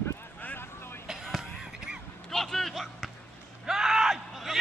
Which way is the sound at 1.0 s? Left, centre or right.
Centre.